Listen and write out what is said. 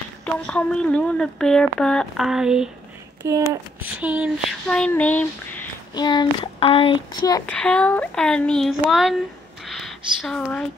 Don't call me Lunabear, but I can't change my name and I can't tell anyone. So I